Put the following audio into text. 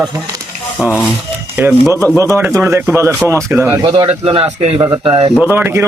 ও, এটা গত হাটের তুলনায় একটু বাজার কম আজকে তাহলে। গত হাটের তুলনায় আজকে এই বাজারটা। গত হাটে।